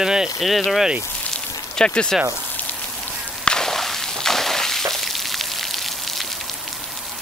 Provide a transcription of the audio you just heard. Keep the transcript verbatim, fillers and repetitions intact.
Than it, it is already. Check this out.